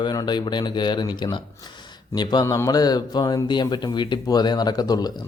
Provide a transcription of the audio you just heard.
ഇവിടെയാണ് കയറി നിൽക്കുന്നത്. ഇനിയിപ്പോൾ നമ്മൾ ഇപ്പോൾ എന്ത് ചെയ്യാൻ പറ്റും? വീട്ടിൽ പോകും, അതേ നടക്കത്തുള്ളൂ.